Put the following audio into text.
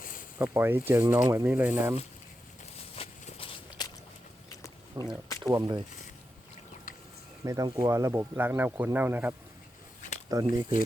ก็ปล่อยให้เจิงนองแบบนี้เลยน้ำ ท่วมเลย ไม่ต้องกลัวระบบรากเน่าโคนเน่านะครับ ตอนนี้คือ